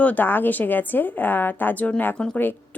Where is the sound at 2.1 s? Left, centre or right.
Centre.